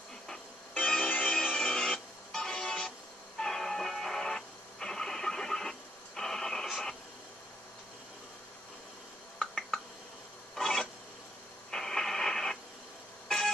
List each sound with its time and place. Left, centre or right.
0.7 s music: centre
9.4 s a sound: centre
11.7 s radio: centre